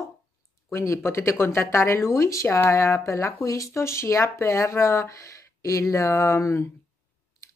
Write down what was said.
Quindi potete contattare lui sia per l'acquisto sia per il